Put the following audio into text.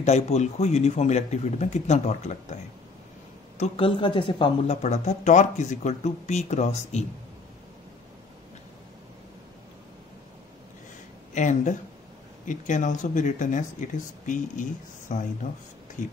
Dipole को uniform electric field में कितना torque लगता है। तो कल का जैसे फार्मूला पढ़ा था, torque is equal to P cross E, and it can also be written as it is PE sin of theta.